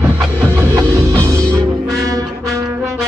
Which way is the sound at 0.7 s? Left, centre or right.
Right.